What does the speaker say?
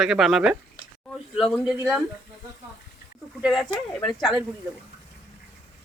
বানাবে। লবণ দিয়ে দিলাম, একটু ফুটে গেছে, এবারে চালের গুঁড়ি দেবো।